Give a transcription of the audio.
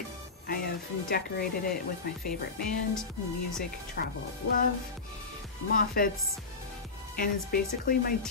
I have decorated it with my favorite band, Music Travel Love, Moffatts, and it's basically my